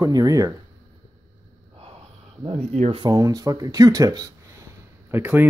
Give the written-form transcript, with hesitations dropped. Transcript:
Put in your ear. Not earphones, fuck, Q-tips. I clean.